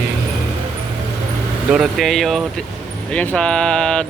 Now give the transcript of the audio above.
Doroteo, ayan sa.